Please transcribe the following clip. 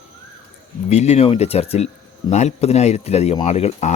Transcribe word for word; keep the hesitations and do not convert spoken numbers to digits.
വില്ലിനോവിന്റെ ചർച്ചിൽ നാൽപ്പതിനായിരത്തിലധികം ആളുകൾ.